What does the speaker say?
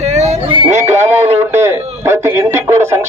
మీ గ్రామంలో ఉండే ప్రతి ఇంటికి కూడా సంక్షేమ.